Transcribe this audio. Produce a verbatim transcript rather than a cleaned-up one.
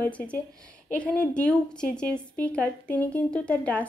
হয়েছে যে এখানে ডিউক যে যে স্পিকার, তিনি কিন্তু তার।